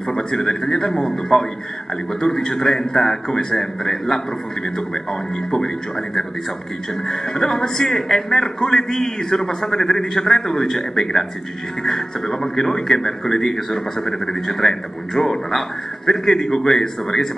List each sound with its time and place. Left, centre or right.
0.1 s a man's voice: left
5.5 s a man's voice: centre